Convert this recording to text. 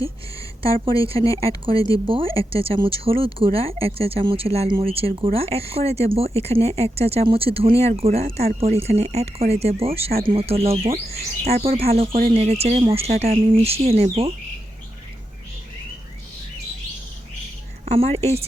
তারপর এখানে অ্যাড করে দিব 1 চা চামচ হলুদ গুঁড়া, 1 চা চামচ লাল মরিচের গুঁড়া, অ্যাড করে দেব এখানে 1 চা চামচ ধনিয়ার গুঁড়া। তারপর এখানে অ্যাড করে দেব স্বাদ মতো লবণ। তারপর ভালো করে নেড়েচেড়ে মশলাটা আমি মিশিয়ে নেব। আমার এই